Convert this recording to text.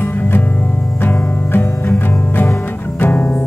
(no speech)